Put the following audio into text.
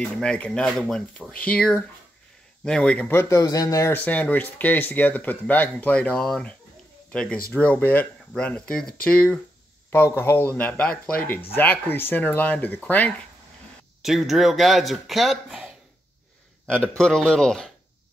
Need to make another one for here. Then we can put those in there, sandwich the case together, put the backing plate on, take this drill bit, run it through the two, poke a hole in that back plate, exactly center line to the crank. Two drill guides are cut. I had to put a little